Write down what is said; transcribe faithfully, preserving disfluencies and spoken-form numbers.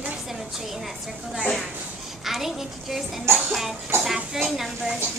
Of symmetry and that circles are round. Adding integers in my head, factoring numbers.